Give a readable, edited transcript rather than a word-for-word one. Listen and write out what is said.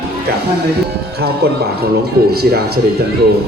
กับ ท่านใดที่ ข้าวก้นบาทของหลวงปู่ศิลาสิริจันโท